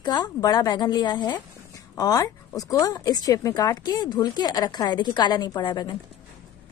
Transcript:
का बड़ा बैगन लिया है और उसको इस शेप में काट के धुल के रखा है। देखिए काला नहीं पड़ा है बैगन।